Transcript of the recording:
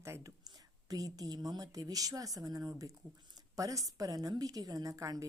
ಇದ್ದು. ಪ್ರೀತಿ, ಮಮತೆ, ವಿಶ್ವಾಸವನ್ನು ನೋಡಬೇಕು, ಪರಸ್ಪರ ನಂಬಿಕೆಗಳನ್ನು ಕಾಣಬೇಕು.